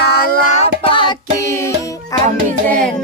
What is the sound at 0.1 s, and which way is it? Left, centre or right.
Child singing, left.